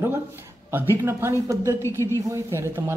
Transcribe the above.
બરોબર? અધિક નફાની પદ્ધતિ કીધી હોય ત્યારે તમારે.